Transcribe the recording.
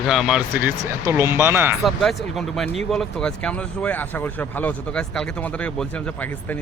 Mercedes এত লম্বা না। Sup guys, welcome to my new vlog. তো গাইস, কেমন আছো সবাই? আশা করি সবাই ভালো আছো। তো গাইস, কালকে তোমাদেরকে বলছিলাম যে পাকিস্তানি।